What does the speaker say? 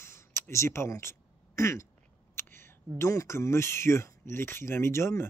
Et j'ai pas honte. Donc, monsieur l'écrivain médium,